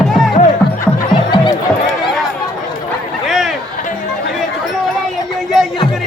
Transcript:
ஏய், சொன்னவெல்லாம் எங்க எங்க இருக்கிற.